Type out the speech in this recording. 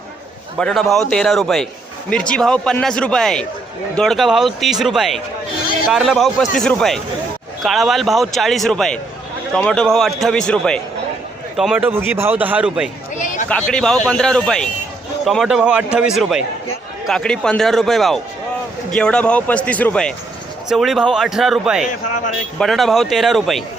बटाटा भाव 13 रुपये. मिरची भाव 50 रुपये. दोडका भाव 30 रुपये. कारला भाव 35 रुपये. काळावाल भाव 40 रुपये. टोमॅटो भाव 28 रुपये. टोमॅटो भुगी भाव 10 रुपये. काकडी भाव 15 रुपये. टोमॅटो भाव 28 रुपये. काकडी 15 रुपये भाव. घेवडा भाव 35 रुपये. चवळी भाव 18 रुपये. बटाटा भाव 13 रुपये.